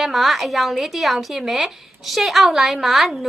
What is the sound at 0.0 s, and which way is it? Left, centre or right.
A woman's voice, centre.